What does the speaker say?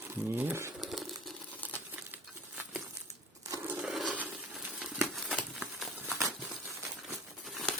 Ніж.